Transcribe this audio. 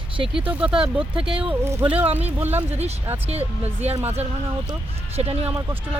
সেই কৃতজ্ঞতা বোধ থেকেও হলেও আমি বললাম, যদি আজকে জিয়ার মাজার ভাঙা হতো সেটা নিয়ে আমার কষ্ট।